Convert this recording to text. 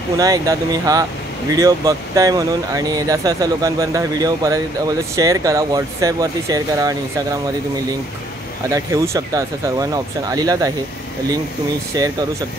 पुन्हा एकदा तुम्ही हा व्हिडिओ बघताय म्हणून आणि जास्त जास्त लोकांपर्यंत हा व्हिडिओ परत बोलतो शेअर करा, व्हॉट्सॲपवरती शेअर करा आणि इंस्टाग्रामवरती तुम्ही लिंक आता ठेवू शकता, असं सर्वांना ऑप्शन आलेलाच आहे, लिंक तुम्ही शेअर करू शकता.